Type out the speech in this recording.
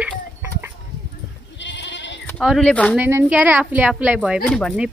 अरूले भन्दैनन् क्या अरे, आफूले आफूलाई भए पनि भन्नै।